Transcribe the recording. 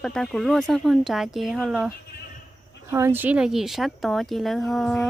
Bà ta cũng luôn sao con trả chị họ là họ chỉ là gì sát to chỉ là họ.